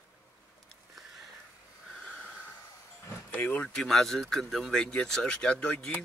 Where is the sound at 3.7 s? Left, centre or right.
Centre.